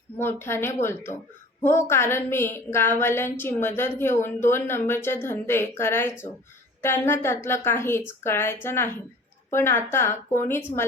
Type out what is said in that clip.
मोठ्याने बोलतो. हो, कारण मी गाववाल्यांची मदत घेऊन दोन नंबरचे धंदे करायचो. त्यांना त्यातलं काहीच कळायचं नाही. पण आता कोणीच मला.